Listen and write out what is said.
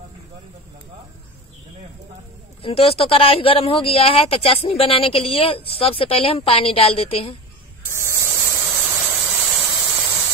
दोस्तों कढ़ाई गर्म हो गया है तो चाशनी बनाने के लिए सबसे पहले हम पानी डाल देते हैं।